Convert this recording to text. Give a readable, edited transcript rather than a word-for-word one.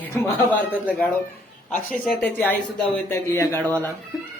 महाभारतातलं गाढव. अक्षरशः त्याची आई सुद्धा वैतागली या गाढवाला.